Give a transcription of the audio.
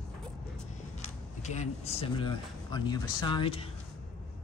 Again, similar on the other side.